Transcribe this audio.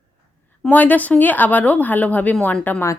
ময়দার সঙ্গে আবারও ভালোভাবে ময়ানটা।